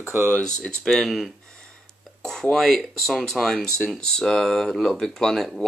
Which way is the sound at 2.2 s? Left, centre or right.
Centre.